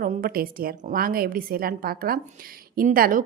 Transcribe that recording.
ரொம்ப டேஸ்டியாக இருக்கும். வாங்க எப்படி செய்யலான்னு பார்க்கலாம். இந்த அளவுக்கு.